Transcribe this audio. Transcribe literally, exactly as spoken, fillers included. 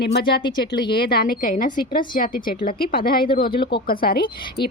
నిమ్మజాతి చెట్లు ఏ దానికైనా సిట్రస్ జాతి చెట్లకి పదహైదు రోజులకు ఒక్కసారి ఈ.